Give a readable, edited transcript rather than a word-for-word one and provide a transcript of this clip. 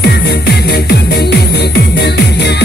(no speech)